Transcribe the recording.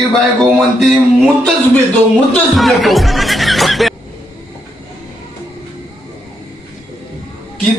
बायको म्हणते मुतच भेतो, मुतच भेतो. ती.